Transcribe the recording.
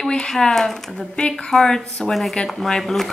We have the big cards, so when I get my blue